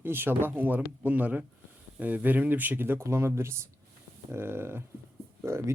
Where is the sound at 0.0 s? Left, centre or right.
Right.